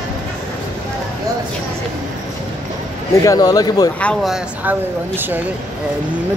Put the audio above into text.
Ninkan waa Lucky Boy. Waxaa waaye asxaabey, waan ii sheegay muhiimad.